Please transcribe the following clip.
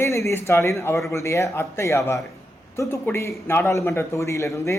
உதயநிதி ஸ்டாலின் அவர்களுடைய அத்தை ஆவார். தூத்துக்குடி நாடாளுமன்ற தொகுதியிலிருந்து